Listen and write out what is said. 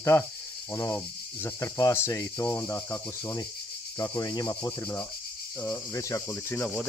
Ono zatrpa se i to onda kako je njima potrebna veća količina vode.